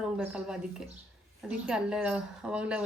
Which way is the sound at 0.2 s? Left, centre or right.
Centre.